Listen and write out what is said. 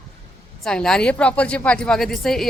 चांगलं. आणि हे प्रॉपर जे पाठीमागे दिसतंय.